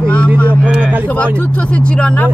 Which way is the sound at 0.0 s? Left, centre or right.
Centre.